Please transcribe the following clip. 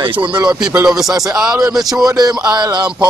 Tune, me love people love it. I say, always me show them island.